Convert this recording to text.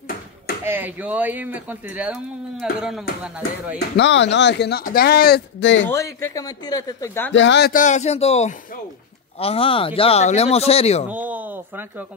Yo ahí me considero un agrónomo ganadero ahí. No, no, es que no. Deja de... No, ¿y qué mentira te estoy dando? Deja de estar haciendo... Ajá, ya, hablemos serio. No, Frank va a